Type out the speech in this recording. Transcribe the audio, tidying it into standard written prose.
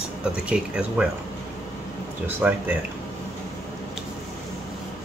Of the cake as well. Just like that.